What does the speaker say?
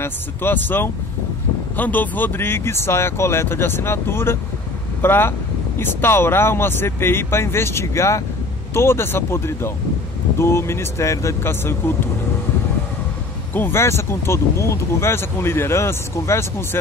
Nessa situação, Randolfe Rodrigues sai à coleta de assinatura para instaurar uma CPI para investigar toda essa podridão do Ministério da Educação e Cultura. Conversa com todo mundo, conversa com lideranças, conversa com